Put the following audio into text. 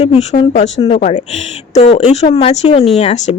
ভীষণ পছন্দ করে, তো এইসব মাছই ও নিয়ে আসে।